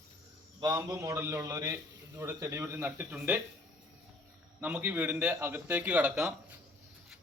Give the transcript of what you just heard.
Bamboo മോഡലിലുള്ള ഒരു ഇവിടെ ചെടി ഇവിടെ നട്ടിട്ടുണ്ട്. നമുക്ക് ഈ വീടിന്റെ അകത്തേക്ക് കടക്കാം.